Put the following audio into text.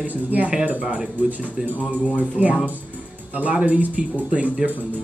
We've had about it, which has been ongoing for months. A lot of these people think differently.